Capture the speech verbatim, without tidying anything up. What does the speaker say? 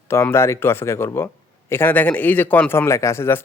তো আমরা আর একটু অপেক্ষা করব। এখানে দেখেন এই যে কনফার্ম লেখা আছে, জাস্ট।